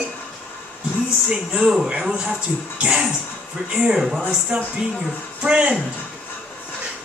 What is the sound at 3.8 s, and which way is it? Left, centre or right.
A woman's voice, centre.